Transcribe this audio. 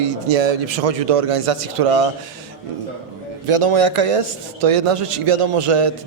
Nie przechodził do organizacji, która wiadomo jaka jest, to jedna rzecz i wiadomo, że